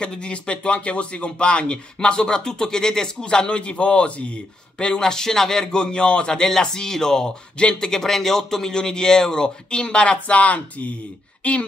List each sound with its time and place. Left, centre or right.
0.2 s speech: left
10.0 s speech: left